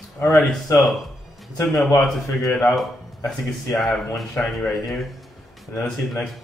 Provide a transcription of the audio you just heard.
Alrighty, so it took me a while to figure it out. As you can see, I have one shiny right here. And then let's see the next.